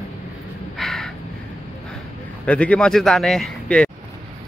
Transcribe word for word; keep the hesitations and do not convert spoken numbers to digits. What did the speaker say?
Jadi iki mau ceritane piye?